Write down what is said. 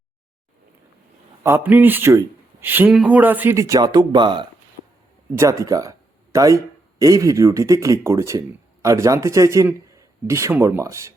আপনি নিশ্চয়ই সিংহ রাশির জাতক বা জাতিকা, তাই এই ভিডিওটিতে ক্লিক করেছেন আর জানতে চাইছেন ডিসেম্বর মাস।